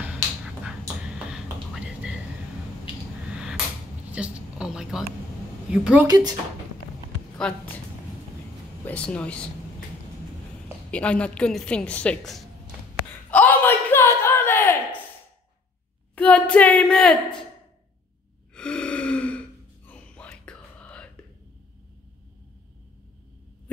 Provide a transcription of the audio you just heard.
What is this? Just, oh my god. You broke it? God. Where's the noise? And I'm not gonna think six. Oh my god, Alex! God damn it! Oh my god.